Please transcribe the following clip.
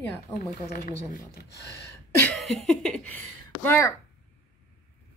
Ja, oh my god, hij is los aan het laten. Maar.